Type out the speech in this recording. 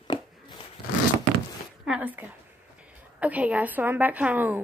Alright, let's go. Okay, guys, so I'm back home.